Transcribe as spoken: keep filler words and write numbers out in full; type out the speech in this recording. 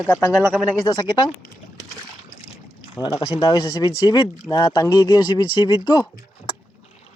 Nagkatanggal na kami ng isda sa kitang. Mga nakasindawi sa sibid-sibid. Natanggigi yung sibid-sibid ko.